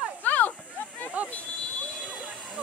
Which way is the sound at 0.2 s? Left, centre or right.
Left.